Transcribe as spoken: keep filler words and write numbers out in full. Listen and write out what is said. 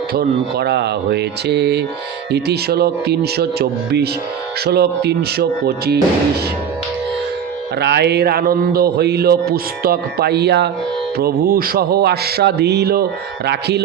করা হয়েছে। ইতি শ্লোক তিনশো চব্বিশ, শ্লোক তিনশো পঁচিশ। রায়ের আনন্দ হইল পুস্তক পাইয়া, প্রভু সহ আস্বাদিল রাখিল।